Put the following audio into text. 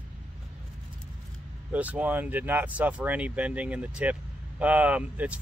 This one did not suffer any bending in the tip. It's